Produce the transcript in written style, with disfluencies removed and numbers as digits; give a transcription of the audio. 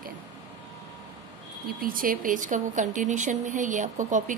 ये पीछे पेज का वो कंटिन्यूशन में है, ये आपको कॉपी।